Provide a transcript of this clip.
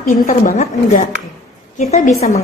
Pinter banget enggak. Kita bisa.